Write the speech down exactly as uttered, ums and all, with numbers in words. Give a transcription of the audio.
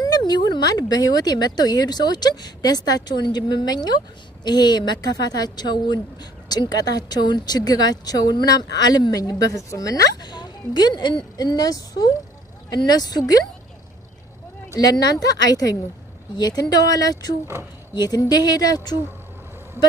ይሁን ማን በህይወቴ መጥተው የሄዱ ሰዎችን ደስታቸውን እንጂ የምመኘው ይሄ መከፋታቸውን፣ ጭንቀታቸውን፣ ችግራቸውን ምናምን አልመኝም በፍጹም። እና ግን እነሱ እነሱ ግን ለእናንተ አይተኙም። የት እንደዋላችሁ፣ የት እንደሄዳችሁ።